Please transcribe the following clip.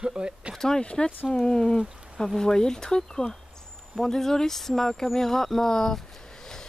Ouais. Pourtant les fenêtres sont... Enfin, vous voyez le truc quoi. Bon, désolé si ma caméra, ma...